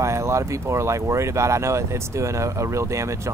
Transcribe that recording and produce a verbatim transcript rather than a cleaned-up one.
A lot of people are like worried about it. I know it, it's doing a, a real damage.